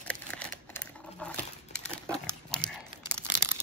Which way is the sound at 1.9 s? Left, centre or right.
Centre.